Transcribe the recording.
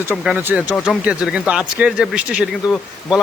চমকিয়েছিল, কিন্তু আজকের যে বৃষ্টি সেটি কিন্তু বলা।